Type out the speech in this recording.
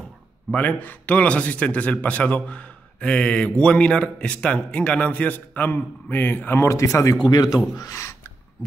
¿Vale? Todos los asistentes del pasado webinar están en ganancias, han amortizado y cubierto.